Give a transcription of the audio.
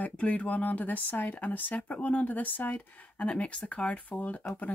glued one onto this side and a separate one onto this side, and it makes the card fold open.